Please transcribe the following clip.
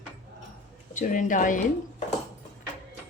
చూడండి ఆయిల్.